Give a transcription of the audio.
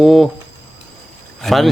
ฝัน